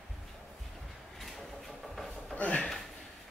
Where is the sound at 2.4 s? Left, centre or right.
Left.